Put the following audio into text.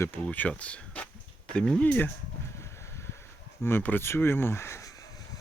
Получатися. Темніє. Ми працюємо.